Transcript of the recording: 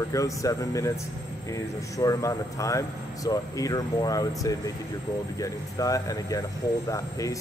Workout, 7 minutes is a short amount of time, so 8 or more, I would say make it your goal to get into that, and again, hold that pace.